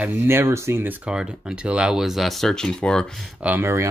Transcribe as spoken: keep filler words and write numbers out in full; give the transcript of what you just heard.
I've never seen this card until I was uh, searching for uh, Mariana.